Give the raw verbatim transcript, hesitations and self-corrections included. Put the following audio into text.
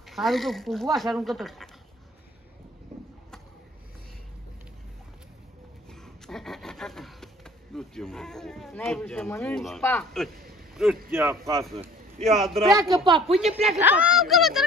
Aruncă cu guaș, aruncă tot. Du-te, mă. N-ai vrut să mănânci, pa. Du-te acasă. Ia dracu. Pleacă, pap, uite, pleacă, pap.